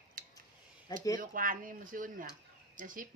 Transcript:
อาเจ็ด ลูกวานนี่มันซื่นเนี่ยจะชิบ